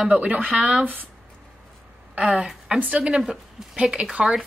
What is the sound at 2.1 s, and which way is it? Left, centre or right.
Speech, right.